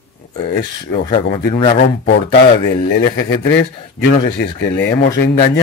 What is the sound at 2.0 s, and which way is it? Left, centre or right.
A man's voice, left.